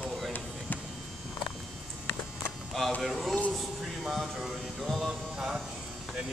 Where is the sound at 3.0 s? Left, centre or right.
Centre.